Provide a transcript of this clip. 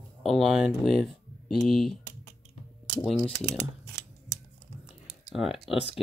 Aligned with the wings here. Alright, let's get